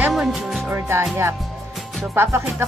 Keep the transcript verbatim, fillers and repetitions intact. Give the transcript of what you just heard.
Lemon juice or dayap. So, papakita